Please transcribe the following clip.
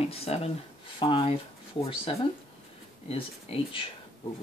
0.7547 is H over